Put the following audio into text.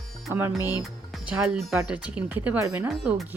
আমার মেয়ে ঝাল বাটার চিকেন খেতে পারবে না, তো ঘি।